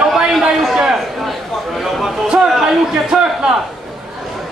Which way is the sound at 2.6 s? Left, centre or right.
Centre.